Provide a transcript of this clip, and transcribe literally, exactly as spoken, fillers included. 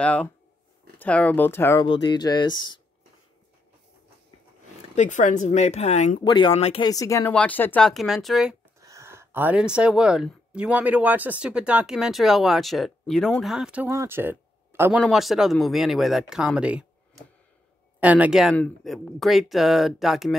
Terrible, terrible D Js. Big friends of May Pang. What are you on my case again to watch that documentary? I didn't say a word. You want me to watch a stupid documentary? I'll watch it. You don't have to watch it. I want to watch that other movie anyway, that comedy. And again, great uh, documentary.